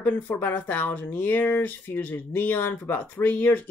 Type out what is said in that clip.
For about 1,000 years, fuses neon for about 3 years.